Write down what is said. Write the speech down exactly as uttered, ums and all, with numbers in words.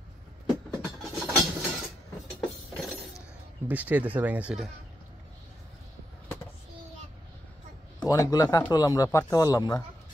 বৃষ্টি হইতেছে ভেঙে ছিঁড়ে। তো অনেকগুলা কাঁকরোল আমরা পারতে পারলাম না।